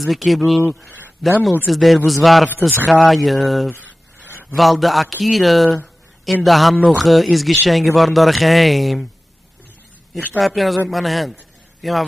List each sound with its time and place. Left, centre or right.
0.0 s speech: centre
3.7 s a sound: left
4.6 s speech: centre
10.3 s a man's voice: centre